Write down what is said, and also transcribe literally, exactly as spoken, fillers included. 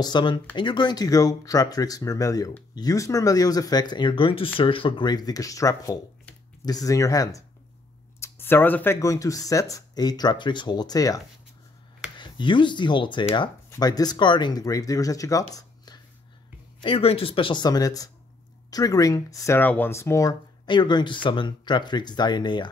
Summon, and you're going to go Traptrix Myrmeleo. Use Myrmelio's effect, and you're going to search for Gravedigger's Trap Hole. This is in your hand. Sarah's effect going to set a Traptrix Holeutea. Use the Holeutea by discarding the Gravediggers that you got, and you're going to special summon it, triggering Sarah once more, and you're going to summon Traptrix Dionaea.